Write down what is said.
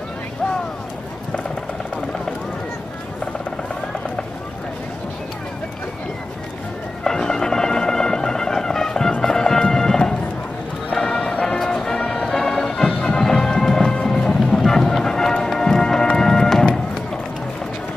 (no speech)